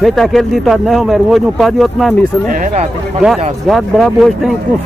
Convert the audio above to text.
Feito aquele ditado, né, Romero? Um olho no padre e outro na missa, né? É verdade, tem que tomar cuidado. Gado brabo hoje tem com